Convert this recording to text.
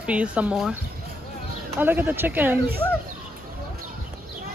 Feed some more. Oh, look at the chickens.